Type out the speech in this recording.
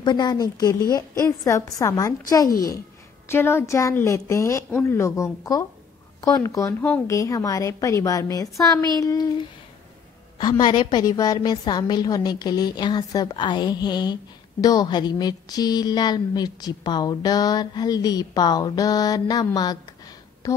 बनाने के लिए ये सब सामान चाहिए। चलो जान लेते हैं उन लोगों को कौन कौन होंगे हमारे परिवार में शामिल। हमारे परिवार में शामिल होने के लिए यहाँ सब आए हैं। 2 हरी मिर्ची, लाल मिर्ची पाउडर, हल्दी पाउडर, नमक।